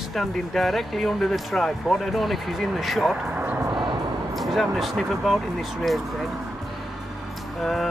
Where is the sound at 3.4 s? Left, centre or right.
Right.